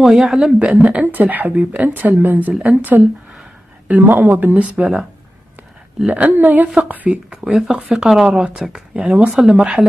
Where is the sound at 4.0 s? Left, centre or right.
Right.